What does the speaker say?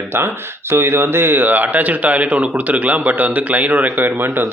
தான். ஸோ இது வந்து அட்டாச்சு டாய்லெட் ஒன்று கொடுத்துருக்கலாம். பட் வந்து கிளைண்டோட ரெக்குயர்மெண்ட் வந்து.